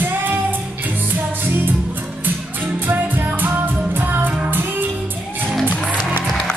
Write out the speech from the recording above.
Sexy, to break down all the boundaries.